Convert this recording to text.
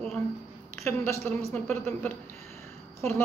بولغان قېرىنداشلىرىمىزنى بىردىن بىر خورلاپ.